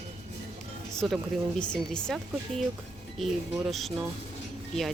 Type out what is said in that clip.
40 гривень 80 копійок і борошно 5.